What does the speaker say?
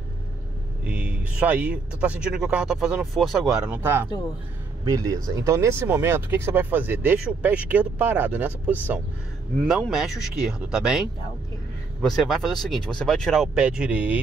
Isso aí. Tu tá sentindo que o carro tá fazendo força agora, não tá? Tô. Beleza. Então nesse momento, o que que você vai fazer? Deixa o pé esquerdo parado nessa posição. Não mexe o esquerdo, tá bem? Tá ok. Você vai fazer o seguinte, você vai tirar o pé direito.